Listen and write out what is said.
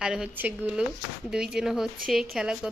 আর হচ্ছে গুলু, দুইজন হচ্ছে খেলা।